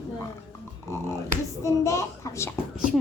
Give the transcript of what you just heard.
Üstünde tavşan. Şimdi.